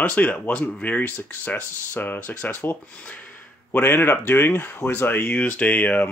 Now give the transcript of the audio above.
Honestly, that wasn't very successful. What I ended up doing was I used a